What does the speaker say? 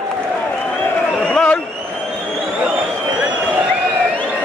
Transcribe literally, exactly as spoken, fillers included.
Blow.